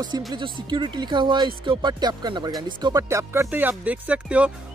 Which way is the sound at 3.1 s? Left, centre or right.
Right.